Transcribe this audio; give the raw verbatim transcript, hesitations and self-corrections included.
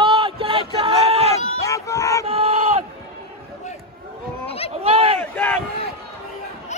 On, get it down! Come on! Away! Go!